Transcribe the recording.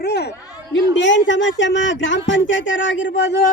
ನಿಮ್ದೇನ್ ಸಮಸ್ಯೆ ಅಮ್ಮ? ಗ್ರಾಮ ಪಂಚಾಯತ್ ಆಗಿರ್ಬೋದು.